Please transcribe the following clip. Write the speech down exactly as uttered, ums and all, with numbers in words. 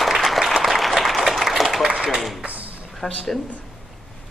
Any questions? Questions?